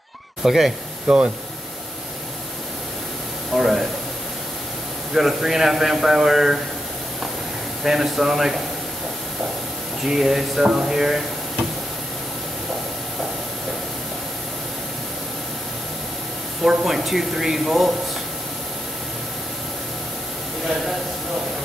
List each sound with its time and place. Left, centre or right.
0.4 s speech: centre
1.0 s speech: right
3.5 s speech: centre
5.1 s a man's voice: centre
7.8 s a man's voice: centre
10.0 s a man's voice: centre
16.6 s speech: centre